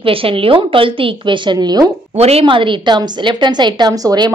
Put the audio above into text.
ஈக்குவேஷன்லையும் 12th ஈக்குவேஷன்லையும் ஒரே மாதிரி terms, left hand side terms ஒரே.